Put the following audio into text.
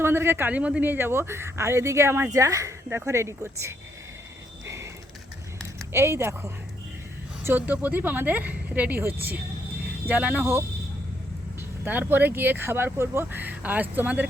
তোমাদেরকে কালী মন্দির নিয়ে যাব। আর এদিকে আমার যা দেখো রেডি করছে। এই দেখো 14 প্রদীপ আমাদের রেডি হচ্ছে, জ্বালানো হোক, তারপরে গিয়ে খাবার করব। আর তোমাদের।